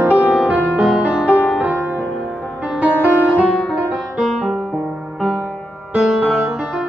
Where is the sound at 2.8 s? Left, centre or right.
Right.